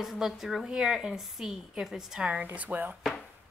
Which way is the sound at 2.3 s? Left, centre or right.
Right.